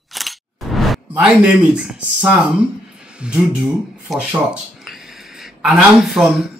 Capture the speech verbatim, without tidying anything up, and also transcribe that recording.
My name is Sam Dudu for short, and I'm from